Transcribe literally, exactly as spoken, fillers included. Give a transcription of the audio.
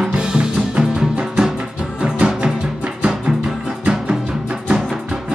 (no speech)